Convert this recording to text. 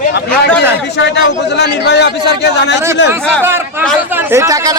আপনারা কি এই বিষয়টা উপজেলা নির্বাহী অফিসারকে জানাইছিলেন? এই টাকাটা।